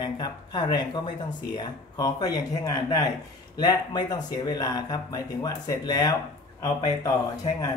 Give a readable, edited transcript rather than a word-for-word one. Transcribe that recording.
งครับค่าแรงก็ไม่ต้องเสียของก็ยังใช้งานได้และไม่ต้องเสียเวลาครับหมายถึงว่าเสร็จแล้วเอาไปต่อใช้งาน